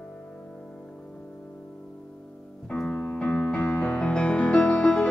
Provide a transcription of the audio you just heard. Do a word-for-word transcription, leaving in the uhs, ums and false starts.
(no speech)